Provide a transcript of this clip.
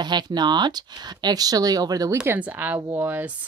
Heck not. Actually, over the weekends, I was